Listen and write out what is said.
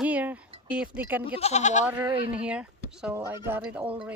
Here, if they can get some water in here. So I got it already.